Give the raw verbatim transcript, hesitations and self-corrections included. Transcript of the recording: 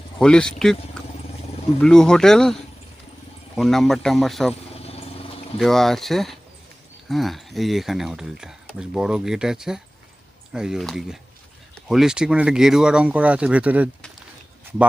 Holistic blue hotel, phone number টাম্বার সব দেওয়া আছে। হ্যাঁ, এই এখানে হোটেলটা বেশ বড় গেট আছে। এই যে ওদিকে হোলিস্টিক মানে একটা গেরুয়া রং করা আছে ভেতরে।